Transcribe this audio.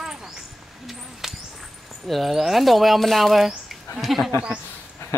เดี๋ยวงั้นโด่งไปเอามะนาวไป